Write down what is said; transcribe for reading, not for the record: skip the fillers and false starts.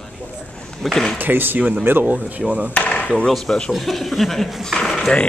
We can encase you in the middle if you want to feel real special. Damn.